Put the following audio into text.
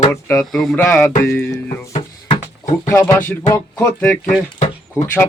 ভোটটা তোমরা দিও। খোকসাবাসীর পক্ষ থেকে, খোকসা।